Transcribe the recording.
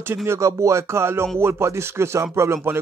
Dirty nigga bwoy cause down whole heap a disgrace and problem pon di